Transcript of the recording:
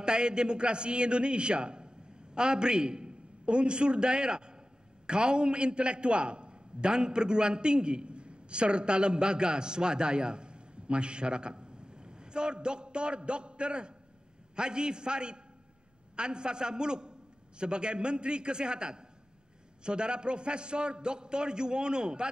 Partai Demokrasi Indonesia, ABRI, unsur daerah, kaum intelektual, dan perguruan tinggi, serta lembaga swadaya masyarakat. Dr. Dr. Haji Farid Anfasa Muluk sebagai Menteri Kesehatan, Saudara Profesor Dr. Yuwono.